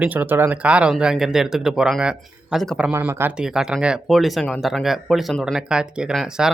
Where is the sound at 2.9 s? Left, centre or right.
Right.